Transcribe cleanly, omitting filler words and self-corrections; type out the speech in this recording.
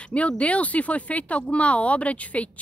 Meu Deus, se foi feita alguma obra de feitiço.